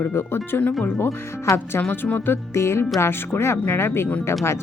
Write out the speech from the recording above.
করবে। ওর জন্য বলবো হাফ চামচ মতো তেল ব্রাশ করে আপনারা বেগুনটা ভাজবেন।